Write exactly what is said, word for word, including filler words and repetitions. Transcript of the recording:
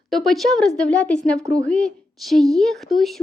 то почав роздивлятись навкруги, чи є хтось.